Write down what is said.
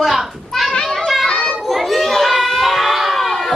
뭐야?